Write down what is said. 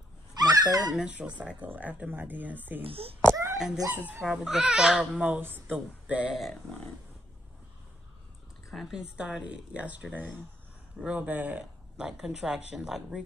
My third menstrual cycle after my D&C. And this is probably the far most the bad one. Cramping started yesterday. Real bad. Like contraction, like.